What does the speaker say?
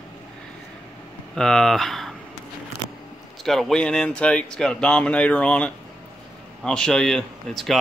It's got a Weiand intake. It's got a Dominator on it. I'll show you. It's got